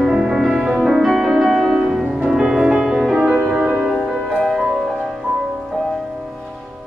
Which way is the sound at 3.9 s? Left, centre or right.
Centre.